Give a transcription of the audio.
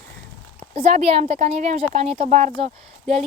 Zabieram te kanie, wiem, że kanie to bardzo delikatne.